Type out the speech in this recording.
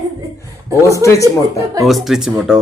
Ostrich മുട്ട. Ostrich മുട്ട.